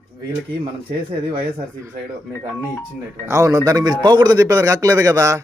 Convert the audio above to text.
వీళ్ళకి మనం చేసేది వైఎస్ఆర్సీపీ సైడ్ మీకు అన్ని ఇచ్చింది. అవును, దానికి మీరు పోకూడదని చెప్పేదానికి హక్కు లేదు కదా.